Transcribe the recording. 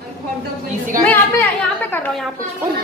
मैं यहाँ पे कर रहा हूँ, यहाँ पे।